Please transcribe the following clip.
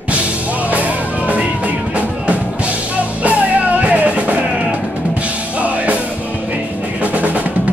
I am a heating.